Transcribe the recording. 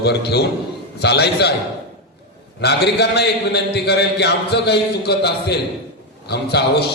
घेऊन चालायचं आहे. नागरिकांना एक विनंती करेल की आमचं काही चुकत असेल, आमचं आवश्यक.